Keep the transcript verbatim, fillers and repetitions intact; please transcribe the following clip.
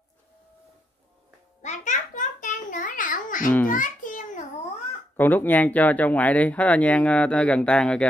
Bà cắt đốt nhang nữa là ông ngoại Ừ. chết thêm nữa. Con đốt nhang cho cho ngoại đi, hết là nhang uh, gần tàn rồi kìa.